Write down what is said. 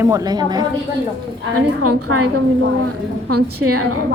หมดเลยเห็นไหม อันนี้ของใครก็ไม่รู้อะของเชียร์เหรอ?